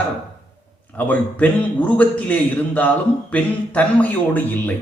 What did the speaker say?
அவள் பெண் உருவத்திலே இருந்தாலும் பெண் தன்மையோடு இல்லை.